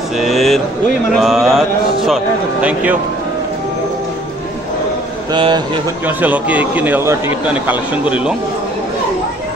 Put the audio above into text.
Ser, pach, soi. Thank you. Te hi hocche se lokke ikkine olode ticket ani collection gurilung.